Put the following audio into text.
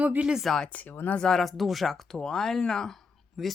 Мобілізації. Вона зараз дуже актуальна.